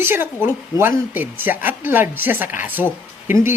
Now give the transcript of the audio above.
Siya nakukulong. Wanted siya. At large siya sa kaso. Hindi.